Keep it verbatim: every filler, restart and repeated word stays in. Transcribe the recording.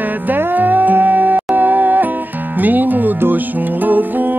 Mimo do Xum Logum.